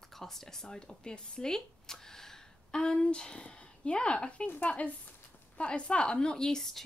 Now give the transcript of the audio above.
Cast it aside, obviously. And yeah, I think that is that. I'm not used